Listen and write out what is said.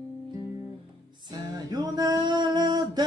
さよなら。